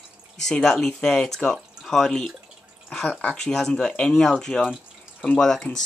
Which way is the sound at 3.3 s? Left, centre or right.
Centre.